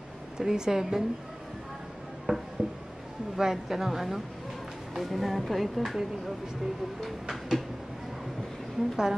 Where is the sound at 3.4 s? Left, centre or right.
Centre.